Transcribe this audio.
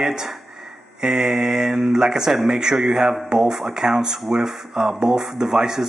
It. And like I said, make sure you have both accounts with both devices.